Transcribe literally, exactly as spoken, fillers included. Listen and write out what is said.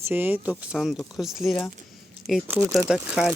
doksan dokuz lira. Evet, burada da kalp.